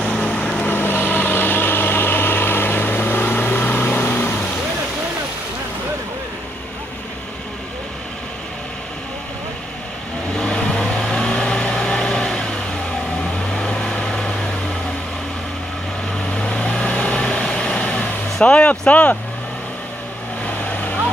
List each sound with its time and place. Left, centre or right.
0.0 s vehicle: centre
0.6 s vehicle: left
10.3 s vehicle: centre
13.6 s vehicle: centre
16.3 s vehicle: centre